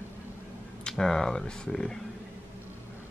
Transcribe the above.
Let me see.